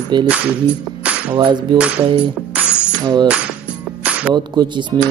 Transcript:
पहले से ही आवाज़ भी होता है और बहुत कुछ इसमें।